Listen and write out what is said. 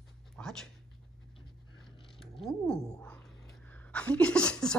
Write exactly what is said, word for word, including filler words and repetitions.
Watch. Ooh. Maybe this is